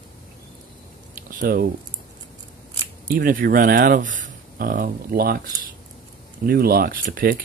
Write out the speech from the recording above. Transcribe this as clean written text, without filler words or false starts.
So even if you run out of locks, new locks to pick,